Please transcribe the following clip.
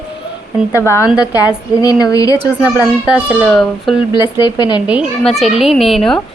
ఎంత బాగుందో క్యాస్ట్. నేను వీడియో చూసినప్పుడు అంతా అసలు ఫుల్ బ్లెస్ అయిపోయానండి. మా చెల్లి నేను.